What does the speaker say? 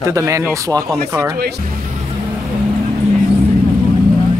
Did the manual swap on the car.